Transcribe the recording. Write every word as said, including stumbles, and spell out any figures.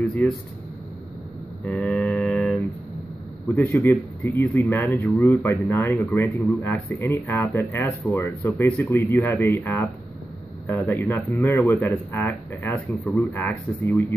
Enthusiast. And with this, you'll be able to easily manage root by denying or granting root access to any app that asks for it. So basically, if you have a app uh, that you're not familiar with that is asking for root access, you, you